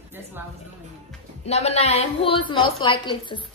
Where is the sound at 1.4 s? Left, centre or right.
Left.